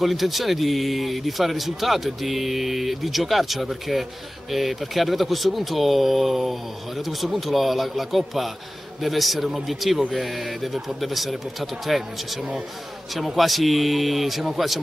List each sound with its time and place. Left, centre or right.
0.0 s speech: centre